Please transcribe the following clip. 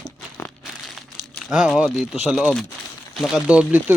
Ah, oh, dito sa loob. Nakadoble to.